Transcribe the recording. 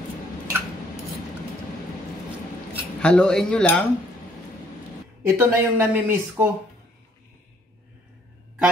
Haluin nyo lang. Ito na yung namimiss ko.